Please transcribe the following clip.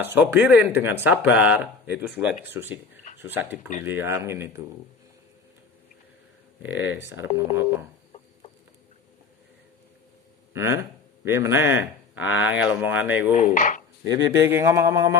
Sobirin dengan sabar itu sulit, susah dibilangin itu. Yes, arep ngomong apa? Hah? Piye meneh? Angel omongane iku. Piye piye piye iki, ngomong ngomong ngomong.